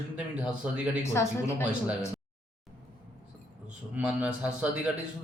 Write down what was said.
কিন্তু আমি স্বাস্থ্যসাথী কার্ডই করছি, কোনো পয়সা লাগে না। মানে স্বাস্থ্যসাথী কার্ডই শুধু।